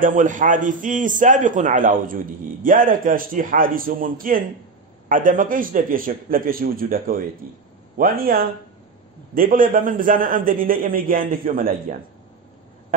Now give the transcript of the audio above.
عدم الحادث سابق على وجوده. دیارە کە شتی حادث و ممکن عدەمەکەیش لە پێشی وجودەکەوەیەتی، وانییە؟ دەی بڵێ بە من بزانە ئەم دەلیلە ئێمەی گەیاندە کوێ مەلا گیان.